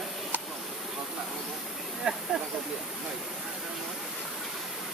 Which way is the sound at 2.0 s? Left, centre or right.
Right.